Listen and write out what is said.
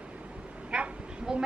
वो।